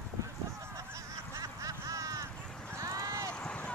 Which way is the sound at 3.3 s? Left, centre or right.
Left.